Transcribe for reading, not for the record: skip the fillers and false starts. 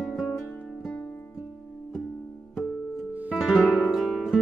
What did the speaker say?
(no speech)